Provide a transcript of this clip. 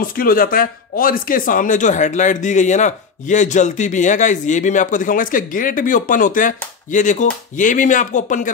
मुश्किल हो जाता है। और इसके सामने जो हेडलाइट दी गई है ना, ये जलती भी है गाइस, ये भी मैं आपको दिखाऊंगा। इसके गेट भी ओपन होते हैं, ये देखो, ये भी मैं आपको ओपन कर।